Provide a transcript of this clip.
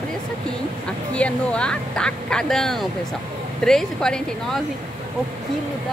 Preço aqui, hein? Aqui é no Atacadão, pessoal. R$ 3,49 o quilo da